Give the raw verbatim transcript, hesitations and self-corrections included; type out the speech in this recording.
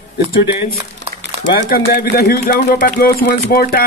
Students, welcome them with a huge round of applause once more time.